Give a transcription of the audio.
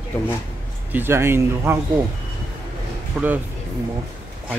또 뭐 디자인도 하고 뭐.